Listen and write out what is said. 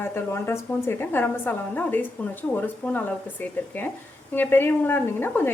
1.5 spoon சேர்த்தேன். கரம் மசாலா வந்து அதே ஸ்பூன் வச்சு 1 ஸ்பூன் அளவுக்கு சேர்த்துருக்கேன். நீங்கள் பெரியவங்களாக இருந்தீங்கன்னா கொஞ்சம்